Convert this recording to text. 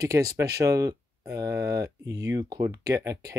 50k special, you could get a K.